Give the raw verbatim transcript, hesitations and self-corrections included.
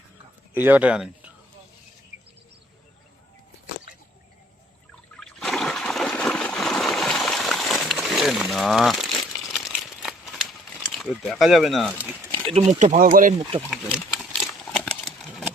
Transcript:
এই জায়গাটায় আনেন। এ না, এ দেখা যাবে না। একটু মুখটা ফাঁকা করেন, মুখটা ফাঁকা করেন।